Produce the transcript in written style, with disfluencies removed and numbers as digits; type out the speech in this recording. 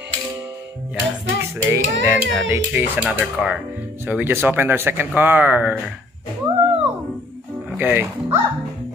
Yeah, big sleigh. And then day 3 is another car. So we just opened our second car. Woo! Okay.